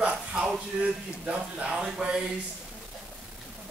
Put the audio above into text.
About couches being dumped in alleyways.